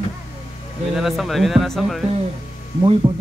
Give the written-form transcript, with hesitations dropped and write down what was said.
Viene la sombra, viene la sombra. Viene. Muy bonito.